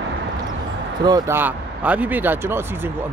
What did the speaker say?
ဆိုတော့ဒါဘာဖြစ်ဖြစ်ဒါကျွန်တော်အစီအစဉ်ကို